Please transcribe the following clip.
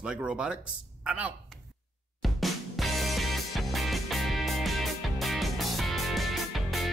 LEGO Robotics, I'm out.